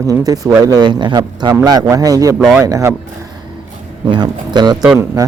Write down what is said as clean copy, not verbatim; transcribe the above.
หินสวยๆเลยนะครับทำรากไว้ให้เรียบร้อยนะครับ นี่ครับแต่ละต้นนะ